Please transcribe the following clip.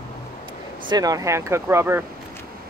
Sitting on Hankook rubber.